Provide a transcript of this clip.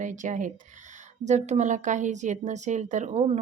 करायचे आहेत. जर तुम्हाला काहीच येत नसेल तर ओम.